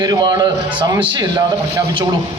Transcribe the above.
പേരുമാണ്. സംശയമില്ലാതെ പ്രഖ്യാപിച്ചോളൂ.